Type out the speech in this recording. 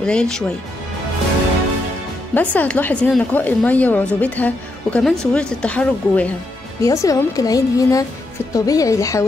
قليل شوية. بس هتلاحظ هنا نقاء المية وعذوبتها وكمان سهولة التحرك جواها. بيصل عمق العين هنا في الطبيعي لحوالي.